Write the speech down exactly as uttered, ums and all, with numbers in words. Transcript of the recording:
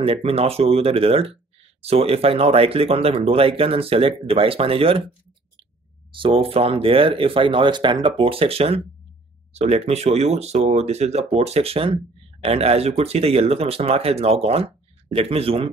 Let me now show you the result. So if I now right click on the Windows icon and select device manager, so from there, if I now expand the port section, so let me show you. So this is the port section, and as you could see, the yellow exclamation mark has now gone. Let me zoom.